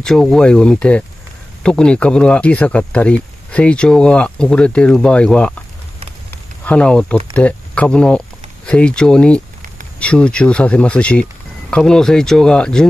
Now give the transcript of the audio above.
長具合を見て、特に株が小さかったり成長が遅れている場合は、花を取って株の成長に集中させますし、株の成長が順